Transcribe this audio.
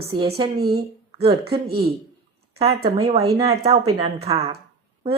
เสียเช่นนี้เกิดขึ้นอีก ข้าจะไม่ไว้หน้าเจ้าเป็นอันขาด